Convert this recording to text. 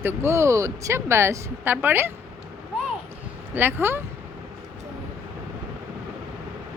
তো গুড, শাবাশ। তারপরে লেখো।